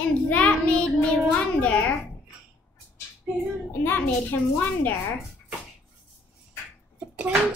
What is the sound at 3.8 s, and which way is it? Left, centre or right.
A woman's voice, left.